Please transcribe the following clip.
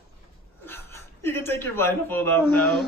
You can take your blindfold off now.